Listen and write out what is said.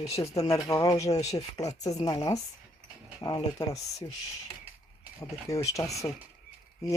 Się zdenerwował, że się w klatce znalazł, ale teraz już od jakiegoś czasu.